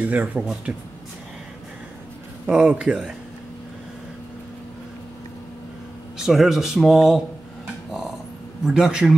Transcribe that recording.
There for watching. Okay. So here's a small reduction.